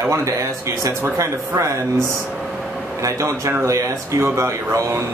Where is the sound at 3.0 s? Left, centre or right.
Right.